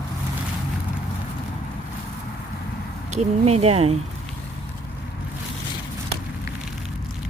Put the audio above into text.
กินไม่ได้